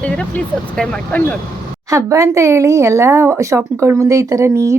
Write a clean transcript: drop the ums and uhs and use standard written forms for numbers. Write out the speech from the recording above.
Please subscribe ಮಾಡ್ಕೊಂಡು ನೋಡಿ. ಹಬ್ಬ ಅಂತ ಹೇಳಿ ಎಲ್ಲ ಶಾಪ್ಗಳ ಮುಂದೆ ಈ ಥರ ನೀಟ್.